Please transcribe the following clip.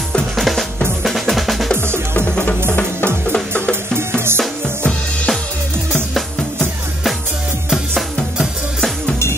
(no speech)